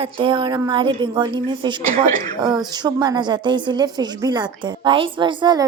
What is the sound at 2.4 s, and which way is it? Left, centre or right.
A woman's voice, centre.